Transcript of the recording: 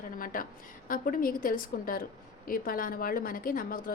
అనమాట. అప్పుడు మీకు తెలుసుకుంటారు, ఈ పలానా వాళ్ళు మనకి నమ్మక.